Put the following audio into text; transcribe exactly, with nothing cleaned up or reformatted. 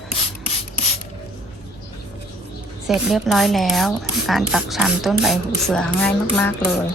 เสร็จเรียบร้อยแล้ว การปักชำต้นใบหูเสือง่ายมากๆเลย